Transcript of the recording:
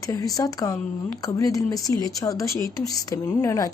Tedrisat Kanunu'nun kabul edilmesiyle çağdaş eğitim sisteminin önü açıldı.